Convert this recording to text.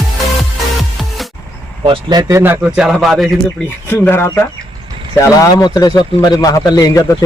First అయితే నాకు చాలా బాధ వేసింది, ఇప్పుడు వేసిన తర్వాత చాలా ముచ్చటేసి వస్తుంది. మరి మహాతల్లి ఏం చేద్దాం.